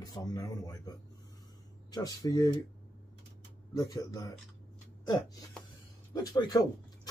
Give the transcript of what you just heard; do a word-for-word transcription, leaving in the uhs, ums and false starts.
The thumbnail anyway, but just for you, look at that. Yeah, looks pretty cool.